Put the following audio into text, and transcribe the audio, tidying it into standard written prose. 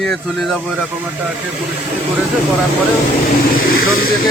নিয়ে চলে যাবো এরকম একটা সে পরিস্থিতি করেছে। করার পরে পিছন থেকে।